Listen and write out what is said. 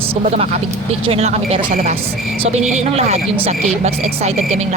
Kumbaga makapicture na lang kami pero sa labas. So pinili ng lahat yung sa cave. Mas excited kaming